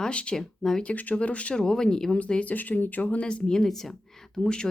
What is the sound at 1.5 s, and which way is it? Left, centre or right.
Speech, centre.